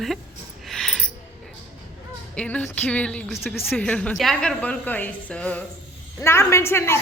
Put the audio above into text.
ಏನೋ ಕಿವಿಯಲ್ಲಿ ಗುಸು ಗುಸು ಹೇಳುವ. क्या कर बोल को इस नाम मेंशन नहीं।